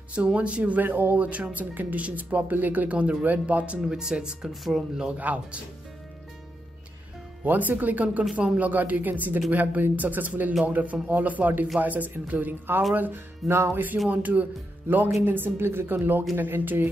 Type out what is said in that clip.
So once you've read all the terms and conditions properly, click on the red button which says confirm logout. Once you click on confirm logout, you can see that we have been successfully logged out from all of our devices, including ours. Now, if you want to log in, then simply click on login and enter your